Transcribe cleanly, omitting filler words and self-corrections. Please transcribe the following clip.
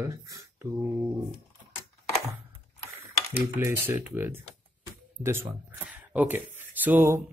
To replace it with this one. Okay, so